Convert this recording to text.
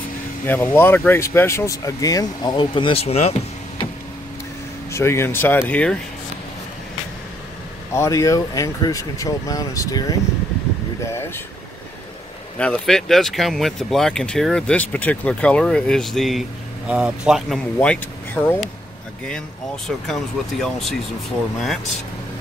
We have a lot of great specials. Again, I'll open this one up, show you inside here. Audio and cruise control mounted steering, your dash. Now the Fit does come with the black interior. This particular color is the platinum white pearl. Again, also comes with the all-season floor mats.